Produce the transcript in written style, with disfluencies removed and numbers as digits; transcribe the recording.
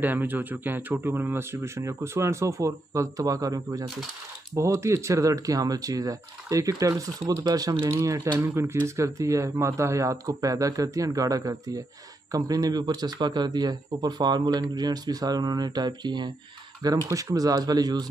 Damage हो चुके हैं छोटी उम्र में मास्टरबेशन या कुछ so and so fourth गलत तबाहकारियों की वजह से। बहुत ही अच्छे रिजल्ट की हामिल चीज़ है। एक एक टैबलेट से सुबह दोपहर शाम लेनी है। टाइमिंग को इंक्रीज़ करती है, मादा हयात को पैदा करती है एंड गाढ़ा करती है। कंपनी ने भी ऊपर चस्पा कर दिया है, ऊपर फार्मूला इंग्रीडियंट्स भी सारे उन्होंने टाइप किए हैं। गर्म खुश्क मिजाज वाले यूज़।